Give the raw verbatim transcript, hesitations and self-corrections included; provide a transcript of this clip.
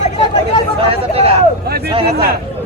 ছয় হাজার টাকা, ছয় হাজার।